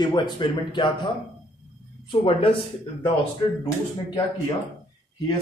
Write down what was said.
वो एक्सपेरिमेंट क्या था। So what does the Oersted do, उसने क्या किया, ही